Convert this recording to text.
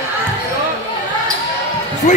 Sweet.